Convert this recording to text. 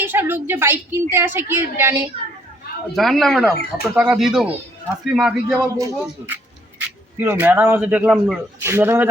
এইসব লোক যে বাইক কিনতে আসে কি জানে। যান না ম্যাডাম, আপনার টাকা দিয়ে দেবো। আজকে মাকে গিয়ে আবার বলবো। কি ম্যাডাম আছে দেখলাম, ম্যাডামের।